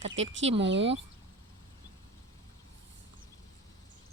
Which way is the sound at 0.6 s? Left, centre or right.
Right.